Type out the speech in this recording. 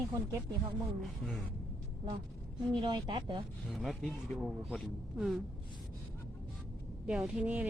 มีคนเก็บตีผักบุ้งเลย อืม เหรอมันมีรอยตัดเหรอ แล้วติดวิดีโอพอดี อืม เดี๋ยวที่นี่